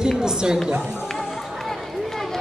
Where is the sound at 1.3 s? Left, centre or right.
Centre.